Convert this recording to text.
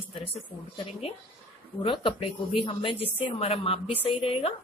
इस तरह से फोल्ड करेंगे पूरा कपड़े को भी हमें, जिससे हमारा माप भी सही रहेगा।